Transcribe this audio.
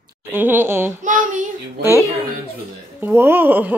Mommy. You wipe your hands with it. Whoa.